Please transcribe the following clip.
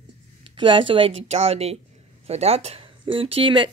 Congratulations, Johnny, for that achievement.